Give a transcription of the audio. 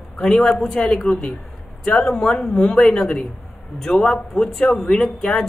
ઘણીવાર પૂછાયેલી કૃતિ ચલ મન મુંબઈ નગરી જોવા પૂછ વીણ ક્યાં.